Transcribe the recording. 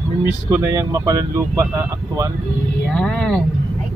Miss ko na yung mapalanlupa na aktual. Yan.